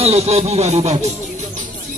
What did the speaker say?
Le Claude va débarquer.